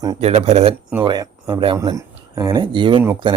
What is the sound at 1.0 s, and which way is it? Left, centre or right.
Speech, centre.